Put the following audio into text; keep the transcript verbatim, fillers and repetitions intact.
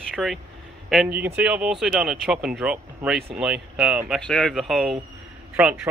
Tree. And you can see I've also done a chop and drop recently, um, actually over the whole front.